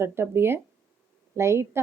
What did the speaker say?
அப்படியே லைட்டாக.